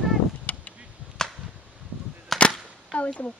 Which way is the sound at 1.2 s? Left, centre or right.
Centre.